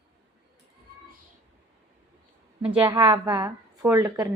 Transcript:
म्हणजे हा भाग फोल्ड करणे.